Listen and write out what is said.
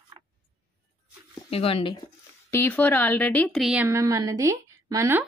ఇగోండి T4 already 3 mm అన్నది మనం.